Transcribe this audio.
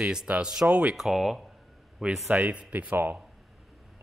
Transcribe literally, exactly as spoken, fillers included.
Is the show record we saved before.